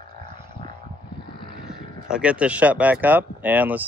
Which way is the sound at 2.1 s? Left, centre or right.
Centre.